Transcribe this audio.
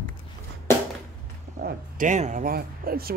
Oh, damn it. What's